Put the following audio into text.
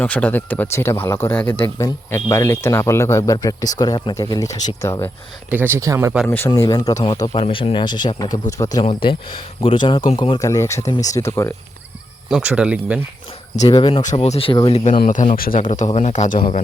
নকশাটা দেখতে পাচ্ছি, এটা ভালো করে আগে দেখবেন। একবারে লিখতে না পারলে কয়েকবার প্র্যাকটিস করে আপনাকে আগে লেখা শিখতে হবে। লেখা শিখে আমার পারমিশন নেবেন। প্রথমত পারমিশন নেওয়া শেষে আপনাকে ভোজপত্রের মধ্যে গুরুচনার কুমকুমের কালি একসাথে মিশ্রিত করে নকশাটা লিখবেন। যেভাবে নকশা বলছে সেভাবে লিখবেন, অন্যথায় নকশা জাগ্রত হবে না, কাজও হবে না।